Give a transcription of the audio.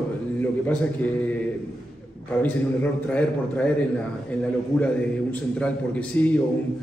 Lo que pasa es que para mí sería un error traer por traer en la locura de un central porque sí, o un.